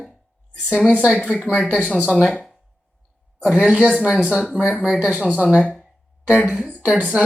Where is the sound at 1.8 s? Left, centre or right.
Right.